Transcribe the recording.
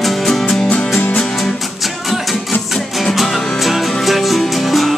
Till he said, I'm gonna cut you.